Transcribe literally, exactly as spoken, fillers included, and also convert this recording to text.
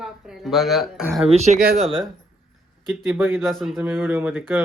बघा, विषय काय झालं, किती बघितलं असेल तुम्ही व्हिडिओ मध्ये कळ.